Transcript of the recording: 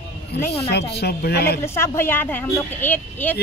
नहीं होना चाहिए। सब अलग सब भयाद है हम लोग एक।